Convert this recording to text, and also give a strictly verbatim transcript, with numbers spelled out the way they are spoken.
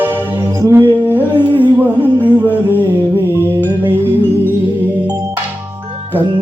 வேலை வணங்குவதே வேலை. கண்.